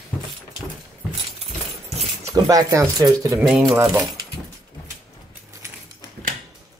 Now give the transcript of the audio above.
Let's go back downstairs to the main level.